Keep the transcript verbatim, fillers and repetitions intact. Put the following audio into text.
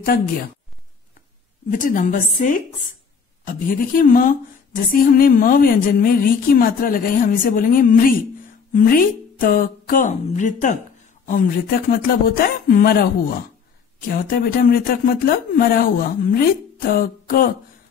कृतज्ञ। बेटा number six, अब ये देखिए म, जैसे हमने म व्यंजन में री की मात्रा लगाई, हम इसे बोलेंगे मृ, मृतक, मृतक। और मृतक मतलब होता है मरा हुआ। क्या होता है बेटा मृतक मतलब? मरा हुआ, मृतक।